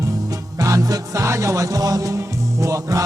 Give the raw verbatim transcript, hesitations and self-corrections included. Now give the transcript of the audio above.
การศึกษาเยาวชน พวกเรา